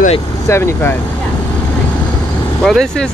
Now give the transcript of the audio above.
Like 75. Yeah. Well, this is